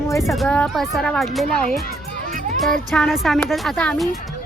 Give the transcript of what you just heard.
सगळं पसारा वाढलेला आहे. तर छान असं आम्ही आता आम्ही.